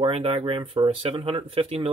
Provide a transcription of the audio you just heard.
Wiring diagram for a 750